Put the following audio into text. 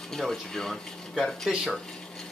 You know what you're doing. You got a fisher.